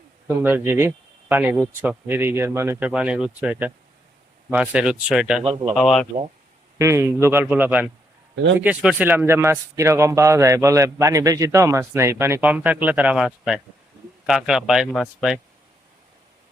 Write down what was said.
সুন্দর জিরি, পানির উৎস, এদিকের মানুষের পানির উৎস এটা, মাছের উৎস এটা। খাওয়ার লোকাল পোলা পান। জিজ্ঞেস করছিলাম যে মাছ কিরকম পাওয়া যায়, বলে পানি বেশি তো মাছ নাই, পানি কম থাকলে তারা মাছ পায়, কাঁকড়া পায়, মাছ পায়।